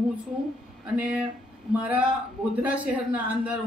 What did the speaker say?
હું છું અને મારા ગોધરા શહેરના અંદર.